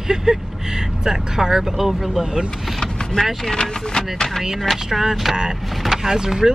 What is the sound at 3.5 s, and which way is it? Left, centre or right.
Speech, left.